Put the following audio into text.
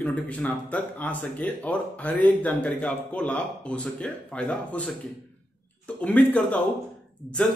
Notification आप तक आ सके और हर एक जानकारी का आपको लाभ हो सके, फायदा हो सके। तो उम्मीद करता हूं जल्द।